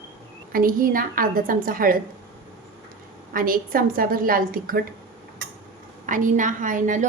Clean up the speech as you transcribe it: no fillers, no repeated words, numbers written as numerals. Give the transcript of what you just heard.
आणि ही ना अर्धा चमचा हळद आणि एक चमचाभर लाल तिखट आणि ना हा आहे ना.